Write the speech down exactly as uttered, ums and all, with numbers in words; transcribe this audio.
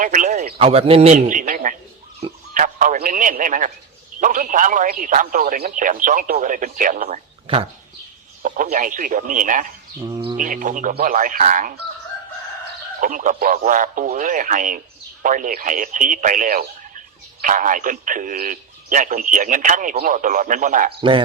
ไปเลย เอาแบบเน้น สี่เลยไหมครับเอาแบบเน้นๆเลยไหมครับลงทุนสามร้อยสี่สามตัวก็ได้เงินแสนสองตัวก็ได้เป็นแสนแล้วไหม ๆครับ ผมอยากให้ซื้อแบบนี้นะ อืม เลขผมก็บ่หลายหาง ผมก็บอกว่าปู่เอ้ยให้ปล่อยเลขให้ FC ไปแล้ว ถ้าให้เพิ่นถือย่ายเพิ่นเสียเงินครั้งนี้ผมบอกตลอดแม่นบ่น่ะ แน่